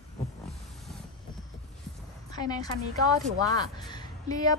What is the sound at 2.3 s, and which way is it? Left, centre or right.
Speech, centre.